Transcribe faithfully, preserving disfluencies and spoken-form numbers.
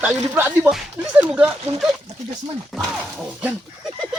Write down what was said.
Tayo ni Brady ba? Bilisan mo ga, kunti. Matigas man. Oh, yan.